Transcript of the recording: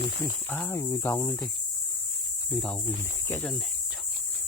아, 여기 나오는데, 여기 나오고 있네. 깨졌네. 자.